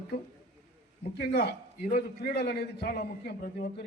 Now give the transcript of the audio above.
ముఖ్యంగా ఈరోజు క్రీడలు అనేది చాలా ముఖ్యం ప్రతి ఒక్కరికి.